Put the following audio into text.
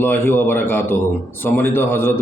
ওবারাকাতুহু। সম্মানিত হজরত।